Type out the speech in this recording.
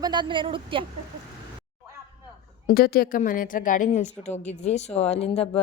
ಬಂದಾದ್ಮೇಲೆ ಏನು ಹುಡುಕ್ತೀಯ? ಜ್ಯೋತಿ ಅಕ್ಕ ಮನೆ ಹತ್ರ ಗಾಡಿ ನಿಲ್ಲಿಸ್ಬಿಟ್ಟು ಹೋಗಿದ್ವಿ. ಸೊ ಅಲ್ಲಿಂದ.